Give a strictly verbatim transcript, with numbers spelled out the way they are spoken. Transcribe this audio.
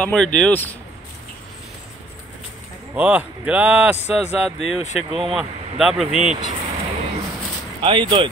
Pelo amor de Deus. Ó, graças a Deus chegou uma W vinte. Aí, doido.